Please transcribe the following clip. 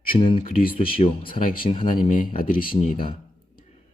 주는 그리스도시요 살아계신 하나님의 아들이시니이다.